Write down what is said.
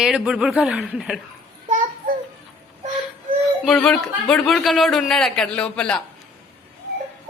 ఏడు బుడిబుడకలోడు ఉన్నాడు. బుడిబుడకలోడు ఉన్నాడు అక్కడ లోపల.